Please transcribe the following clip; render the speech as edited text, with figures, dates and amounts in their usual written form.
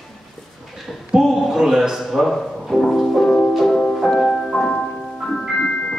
Pół królestwa.